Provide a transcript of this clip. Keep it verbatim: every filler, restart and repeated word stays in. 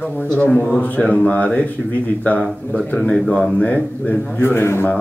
Romulus cel Mare și vizita bătrânei doamne de Dürrenmatt.